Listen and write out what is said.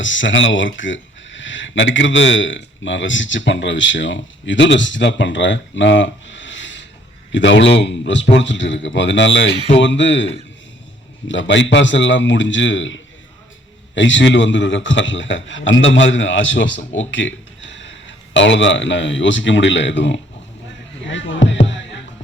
ஸ்ட்ரெஸ்ஸான work. நடிக்கிறது நான் ரசித்து பண்ணுற விஷயம். இதுவும் ரசித்து தான் பண்ணுறேன் நான். இது அவ்வளோ ரெஸ்பான்சிபிலிட்டி இருக்குது. இப்போ அதனால இப்போ வந்து இந்த பைபாஸ் எல்லாம் முடிஞ்சு ஐசியூவில் வந்து இருக்கார்ல, அந்த மாதிரி ஆசுவாசம். ஓகே, அவ்வளோதான். என்ன யோசிக்க முடியல எதுவும்.